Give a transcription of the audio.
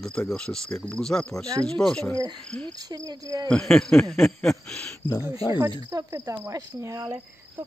Do tego wszystkiego. Bóg zapłać, szczęść Boże. Nic się nie dzieje. No, fajnie. Choć kto pyta właśnie, ale to